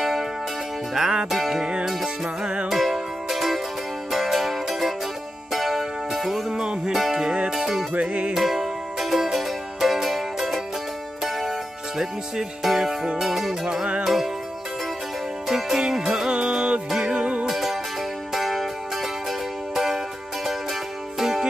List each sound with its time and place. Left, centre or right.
0.0 s music: centre
2.2 s music: right
2.7 s music: centre
6.5 s music: centre
7.9 s music: right
8.4 s music: centre
15.4 s music: centre; by 17.5 s right
17.5 s music: centre
21.2 s music: centre